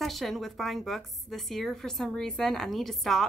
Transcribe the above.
Obsession with buying books this year for some reason. I need to stop.